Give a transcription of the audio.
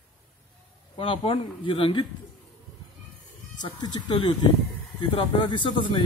पण आपण जी रंगीत चकती चिकटवली होती ती तर आपल्याला दिसतच नाही.